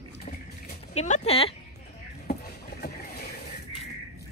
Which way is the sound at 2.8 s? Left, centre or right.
Left.